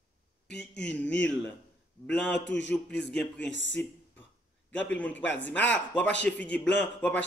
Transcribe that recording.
Pi ini l. Blan an toujou plis gen prensip. Gen anpil moun ki pral di m, ah, w ap achte figi blan, w ap achte.